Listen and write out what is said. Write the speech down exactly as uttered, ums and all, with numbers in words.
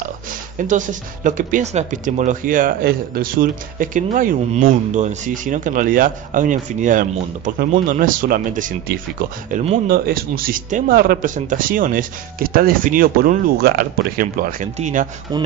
Entonces, lo que piensa la epistemología es, del sur es que no hay un mundo en sí, sino que en realidad hay una infinidad del mundo, porque el mundo no es solamente científico, el mundo es un sistema de representaciones que está definido por un lugar, por ejemplo Argentina, una